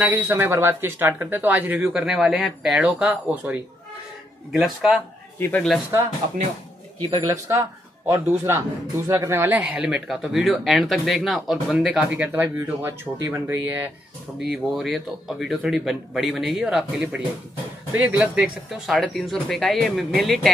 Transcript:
किसी समय बर्बाद के स्टार्ट करते हैं। तो आज रिव्यू करने वाले हैं पैडों का, ओ सॉरी ग्लव्स का, कीपर ग्लव्स का, अपने कीपर ग्लव्स का, और दूसरा करने वाले हैं हेलमेट का। तो वीडियो एंड तक देखना। और बंदे काफ़ी कहते हैं भाई वीडियो बहुत छोटी बन रही है, थोड़ी वो हो रही है, तो अब वीडियो थोड़ी बड़ी बनेगी और आपके लिए बढ़िया। तो ये ग्लव्स देख सकते हो 350 रुपये का है। ये मेनली।